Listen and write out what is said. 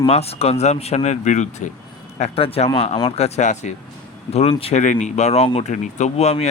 মাস কনজামশনের বিরুদ্ধে। একটা জামা আমার কাছে আছে, ধরুন ছেঁড়েনি বা রঙ ওঠেনি, তবুও আমি।